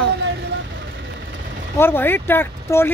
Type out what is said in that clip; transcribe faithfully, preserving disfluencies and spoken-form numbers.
और भाई tractor trolley.